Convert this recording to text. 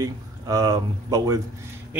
But with